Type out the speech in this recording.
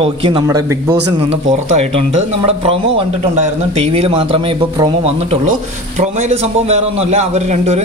Rocky നമ്മുടെ big ബോസിൽ നിന്ന് പുറത്തായിട്ടുണ്ട്. നമ്മുടെ പ്രൊമോ കണ്ടിട്ടുണ്ടായിരുന്നു. ടിവിയിൽ മാത്രമേ ഇപ്പോൾ പ്രൊമോ വന്നിട്ടുള്ളൂ. പ്രൊമോയിൽ സംഭവം വേറെ ഒന്നുമല്ല, അവർ രണ്ടുപേരും.